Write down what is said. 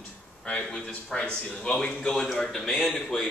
right, with this price ceiling? Well, we can go into our demand equation.